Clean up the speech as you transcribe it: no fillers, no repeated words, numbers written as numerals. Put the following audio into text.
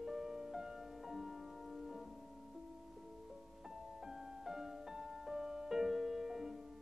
(no speech)